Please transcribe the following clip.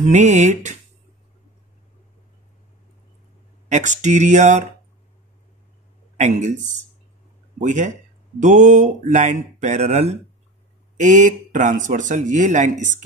Meet exterior angles, वही है, दो लाइन पैरेलल एक ट्रांसवर्सल, ये लाइन इसकी।